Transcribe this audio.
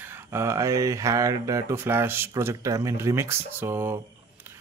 I had to flash project, I mean Remix. So.